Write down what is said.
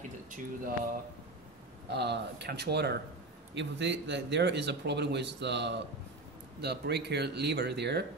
To the controller. If there is a problem with the breaker lever there,